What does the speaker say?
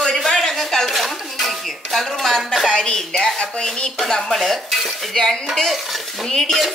ഒരുപാട് അങ്ങ് കളർ അങ്ങോട്ട് നീങ്ങിക്ക്, കളർ മാറേണ്ട കാര്യമില്ല. അപ്പോൾ ഇനിയിപ്പോൾ നമ്മൾ 2 മീഡിയം